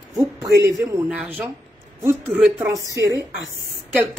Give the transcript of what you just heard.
Vous prélevez mon argent, vous retransférez à quelqu'un.